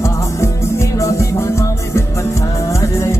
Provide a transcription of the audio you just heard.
นี่เราที่ผ่านมาไม่เป็นปัญหาใด